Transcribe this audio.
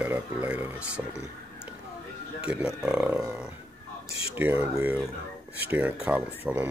That up later or something. Getting a steering wheel, steering column from him.